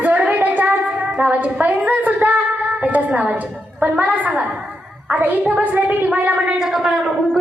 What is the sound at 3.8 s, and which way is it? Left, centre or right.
A woman's voice, centre.